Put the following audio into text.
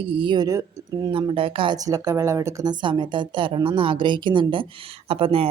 ഈ ഒരു നമ്മുടെ കാച്ചിലൊക്കെ വിളവെടുക്കുന്ന സമയത്ത് അത് തരണം എന്ന് ആഗ്രഹിക്കുന്നുണ്ട്. അപ്പോൾ.